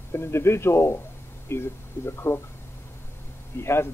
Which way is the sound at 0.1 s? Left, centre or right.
Left.